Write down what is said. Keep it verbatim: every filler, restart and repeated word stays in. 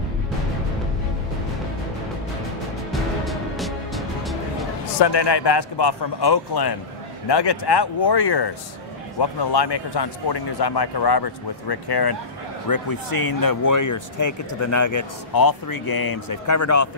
Sunday night basketball from Oakland. Nuggets at Warriors. Welcome to the Linemakers on Sporting News. I'm Micah Roberts with Rick Herron. Rick, we've seen the Warriors take it to the Nuggets all three games. They've covered all three.